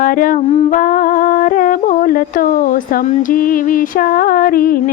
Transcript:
વારંવાર બોલતો સમજી વિચારીને.